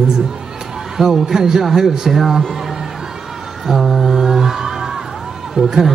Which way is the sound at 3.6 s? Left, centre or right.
Centre.